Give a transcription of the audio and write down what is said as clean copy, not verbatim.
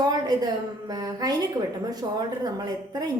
ഇത് high neck വെട്ടുമ്പോൾ shoulder നമ്മൾ എത്ര